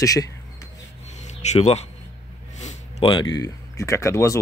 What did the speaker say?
Séché. Je vais voir. Bon, il y a du caca d'oiseau.